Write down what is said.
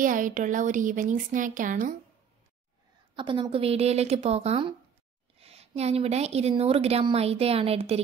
ആയിട്ടുള്ള ഒരു ഈവനിങ് സ്നാക്കാണ്. അപ്പോൾ നമുക്ക് വീഡിയോയിലേക്ക് പോകാം. ഞാനിവിടെ 200 ഗ്രാം മൈദയാണ് എടുത്തിരിക്കുന്നത്.